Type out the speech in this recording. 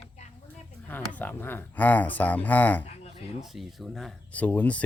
535 535 0405 0